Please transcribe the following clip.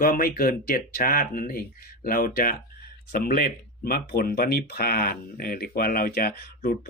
ก็ไม่เกิน7ชาตินั่นเอง เราจะสำเร็จมรรคผลพระนิพพานเรียกว่าเราจะหลุด